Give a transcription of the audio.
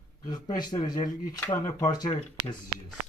45 derecelik iki tane parça keseceğiz.